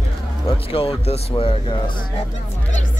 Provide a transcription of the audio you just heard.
Let's go this way, I guess.